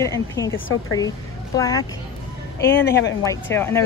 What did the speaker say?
And pink is so pretty. Black, and they have it in white too. And they're